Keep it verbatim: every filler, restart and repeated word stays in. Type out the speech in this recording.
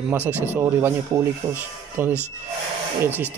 Más accesorios, baños públicos. Entonces, el sistema.